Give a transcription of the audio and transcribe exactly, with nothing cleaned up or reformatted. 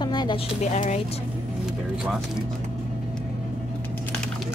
Something like that should be alright. Berry blast.